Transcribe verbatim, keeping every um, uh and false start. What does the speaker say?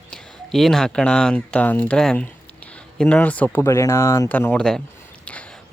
ಏನು ಹಾಕೋಣ ಅಂತ ಅಂದರೆ, ಏನಾದ್ರು ಸೊಪ್ಪು ಬೆಳೆಯೋಣ ಅಂತ ನೋಡಿದೆ.